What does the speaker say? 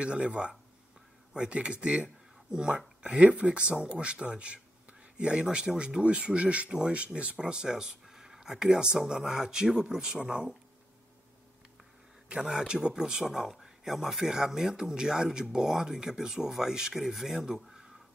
Levar. Vai ter que ter uma reflexão constante. E aí nós temos duas sugestões nesse processo. A criação da narrativa profissional, que a narrativa profissional é uma ferramenta, um diário de bordo em que a pessoa vai escrevendo.